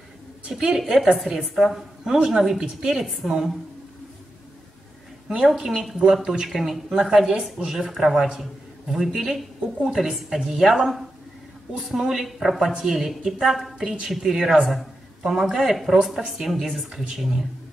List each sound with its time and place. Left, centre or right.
0.5 s a woman's voice: centre
5.5 s a woman's voice: centre
13.7 s a woman's voice: centre